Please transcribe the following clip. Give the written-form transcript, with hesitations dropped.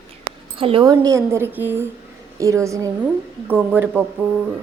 Hello అండి అందరికీ. ఈరోజు నేను గోంగూర పప్పు.